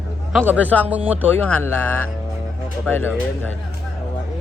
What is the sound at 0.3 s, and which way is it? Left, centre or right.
Speech, centre.